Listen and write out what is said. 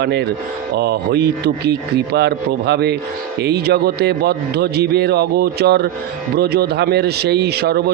অহৈতুকী কৃপার প্রভাবে এই জগতে বদ্ধ জীবের অগোচর ব্রজধামের সেই সর্ব।